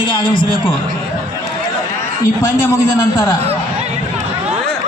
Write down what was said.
ಆಗಮಿಸಬೇಕು. ಈ ಪಂದ್ಯ ಮುಗಿದ ನಂತರ.